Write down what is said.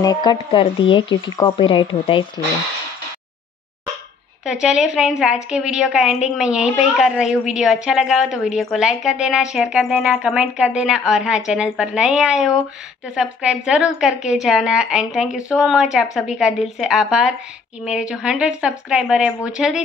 मैंने कट कर दिए क्योंकि कॉपीराइट होता है इसलिए। तो चलिए फ्रेंड्स, आज के वीडियो का एंडिंग मैं यहीं पे ही कर रही हूँ। वीडियो अच्छा लगा हो तो वीडियो को लाइक कर देना, शेयर कर देना, कमेंट कर देना और हाँ, चैनल पर नए आए हो तो सब्सक्राइब ज़रूर करके जाना। And thank you so much, आप सभी का दिल से आभार कि मेरे जो 100 सब्सक्राइबर है वो जल्दी।